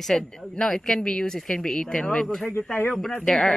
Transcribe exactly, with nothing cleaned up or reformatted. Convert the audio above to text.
Said no, it can be used, it can be eaten with. There are.